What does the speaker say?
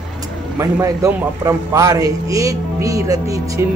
महिमा एकदम अपरंपार है, एक भी रति छिन।